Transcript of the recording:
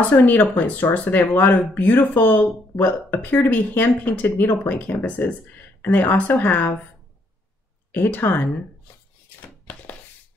Also a needlepoint store, so they have a lot of beautiful, what appear to be hand-painted needlepoint canvases. And they also have a ton